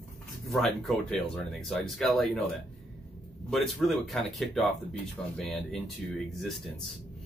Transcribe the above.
riding coattails or anything, so I just gotta let you know that. But it's really what kind of kicked off the Beach Bum Band into existence.